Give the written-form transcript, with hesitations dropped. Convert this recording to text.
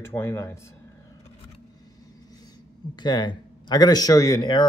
29th. Okay, I got to show you an error.